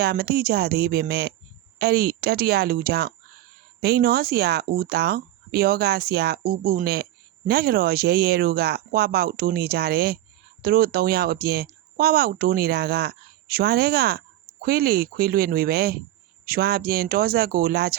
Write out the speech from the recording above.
မသိကြသေးပေမဲ့ အဲ့ဒီတတိယလူကြောင့် ဗိန္နောဆရာဦးတောင် ပယောဂဆရာဦးပုနဲ့ နတ်ကတော်ရဲရဲတို့က ပွပေါက်တိုးနေကြတယ်။သူတို့သုံးယောက်အပြင် ပွပေါက်တိုးနေတာက ရွာထဲက ခွေးလေခွေးလွင့်တွေပဲ။ရွာပြင်တောစပ်ကိုလာ။